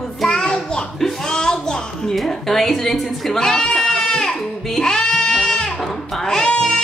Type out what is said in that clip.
Cozinha. Yeah. Então é isso, gente. Se inscreva no nosso canal do YouTube. Ela não para.